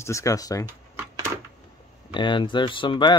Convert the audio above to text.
Disgusting. And there's some